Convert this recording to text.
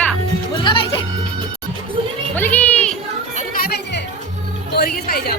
मुलगा पाहिजे? मुलगी. अजून काय पाहिजे? पोरगीच पाहिजे.